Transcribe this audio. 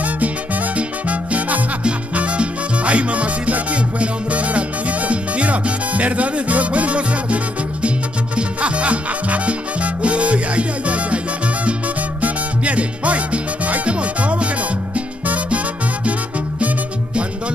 Ay, mamacita, ¿quién fuera hombre un ratito? Mira, verdad de Dios, bueno, yo sé lo que te digo. Uy, ay, ay, ay, ay, ay. Viene, voy, ahí te voy, ¿cómo que no? Cuando